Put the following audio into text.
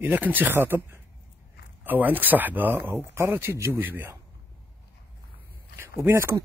الا كنتي خاطب او عندك صاحبه او قررتي تتزوج بها وبيناتكم.